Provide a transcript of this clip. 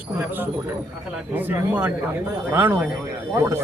Cinema అంటే అంత ప్రాణం.